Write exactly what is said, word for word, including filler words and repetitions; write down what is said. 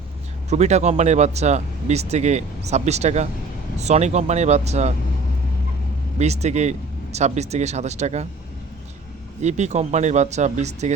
প্রভিটা কোম্পানির বাচ্চা বিশ থেকে ছাব্বিশ টাকা। সনি কোম্পানির বাচ্চা বিশ থেকে ছাব্বিশ থেকে সাতাশ টাকা। ইপি কোম্পানির বাচ্চা বিশ থেকে।